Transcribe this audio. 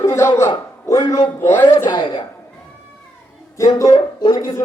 তুমি যাও গা, ওই লোক ভয়ে যায় না। কিন্তু উনি কিছু।